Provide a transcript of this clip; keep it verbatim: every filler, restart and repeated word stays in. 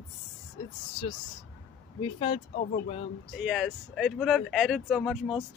It's, it's just, we felt overwhelmed. Yes, it would have added so much more.